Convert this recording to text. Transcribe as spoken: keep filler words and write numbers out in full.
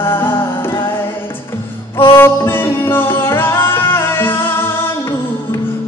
Open our.